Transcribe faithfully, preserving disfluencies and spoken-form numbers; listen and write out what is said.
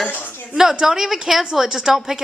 No, don't even cancel it. Just don't pick it.